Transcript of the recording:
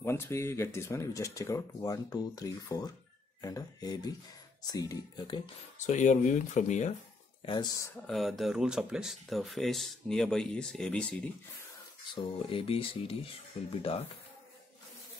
Once we get this one, you just check out 1 2 3 4 and A B C D. Okay, so you are viewing from here. As the rules applies, the face nearby is A B C D. So A B C D will be dark.